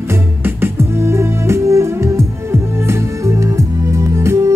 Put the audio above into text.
(no speech)